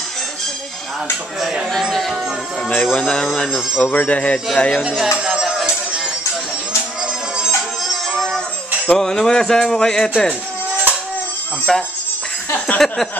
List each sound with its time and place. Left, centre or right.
1.8 s chatter: centre
2.9 s speech: centre
3.7 s speech: left
4.8 s speech: centre
5.2 s music: centre
7.0 s music: centre
7.8 s music: centre
8.8 s speech: centre
11.7 s speech: centre
12.5 s a sound: left
12.8 s speech: centre